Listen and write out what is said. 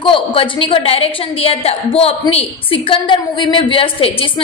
को गजनी को डायरेक्शन दिया था, वो अपनी सिकंदर मूवी में व्यस्त है, जिसमें।